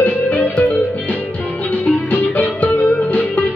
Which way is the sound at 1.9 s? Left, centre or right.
Left.